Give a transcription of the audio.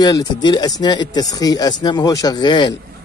اللي تديلي أثناء التسخين، أثناء ما هو شغال.